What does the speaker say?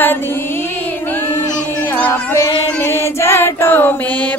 दीनी अपने जटों में।